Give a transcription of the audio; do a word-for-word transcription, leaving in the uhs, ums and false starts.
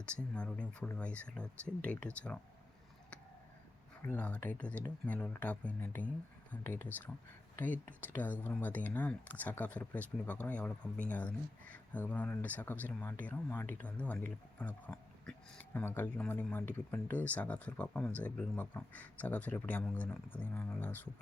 வச்சு மறுபடியும் ஃபுல் வைசரில் வச்சு டைட் வச்சிடறோம். ஃபுல்லாக டைட் வச்சுட்டு மேலே உள்ள டாப் நட்டிங் டைட் வச்சிடுறோம். டைட் வச்சுட்டு அதுக்கப்புறம் பார்த்தீங்கன்னா சாக் ஆப்சர் ப்ரெஸ் பண்ணி பார்க்குறோம் எவ்வளோ பம்பிங் ஆகுதுன்னு. அதுக்கப்புறம் ரெண்டு சாக் ஆப்சர் மாட்டிடுறோம். மாட்டிட்டு வந்து வண்டியில் ஃபிட் பண்ண போகிறோம். நம்ம கழட்டின மாதிரி மாட்டி ஃபிட் பண்ணிட்டு சாக் ஆப்சர் பார்ப்போம், எப்படி இருக்குன்னு பார்ப்போம். சாக் ஆப்சர் எப்படி அமுங்குதுன்னு பார்த்தீங்கன்னா நல்லா சூப்பராக.